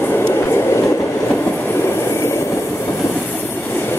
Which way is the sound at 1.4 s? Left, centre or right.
Left.